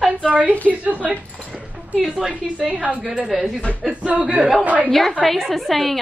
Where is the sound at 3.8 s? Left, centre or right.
Right.